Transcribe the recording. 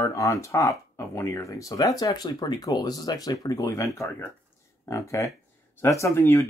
On top of one of your things. So that's actually pretty cool. This is actually a pretty cool event card here. Okay. So that's something you would